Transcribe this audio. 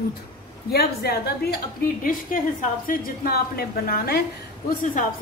दूध। ये आप ज़्यादा भी अपनी डिश के हिसाब से जितना आपने बनाना है उस हिसाब से।